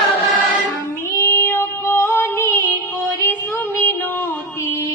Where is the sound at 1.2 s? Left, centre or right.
Left.